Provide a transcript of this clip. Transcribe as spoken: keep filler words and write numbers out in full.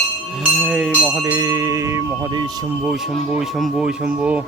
Hey Mahadev Mahadev Shambhu Shambhu Shambhu Shambhu.